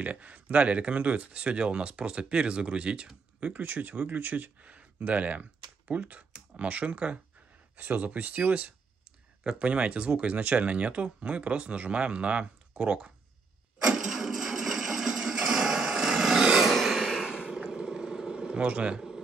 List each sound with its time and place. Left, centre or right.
0.0 s speech: right
13.8 s a sound: centre
16.7 s vehicle: centre